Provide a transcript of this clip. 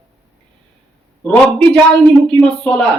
রব্বি জাআলনি মুকিমাস সলাত।